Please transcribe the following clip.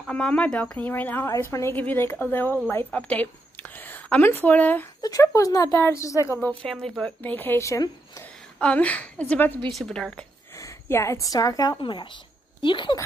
I'm on my balcony right now. I just want to give you like a little life update. I'm in Florida. The trip wasn't that bad. It's just like a little family vacation. It's about to be super dark. Yeah, it's dark out. Oh my gosh. You can